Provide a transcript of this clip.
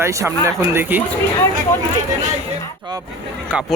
তাই সামনে এখন দেখি সব কাপড়।